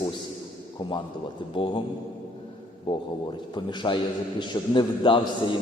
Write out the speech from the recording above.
Спосіб командувати Богом. Бог говорить: помішай язики, щоб не вдався їм.